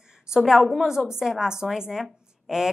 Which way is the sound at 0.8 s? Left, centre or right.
Centre.